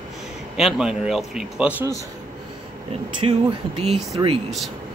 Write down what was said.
Antminer L3 Pluses and two D3s.